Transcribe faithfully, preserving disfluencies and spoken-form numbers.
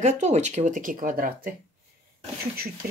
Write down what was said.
Заготовочки, вот такие квадраты. Чуть-чуть.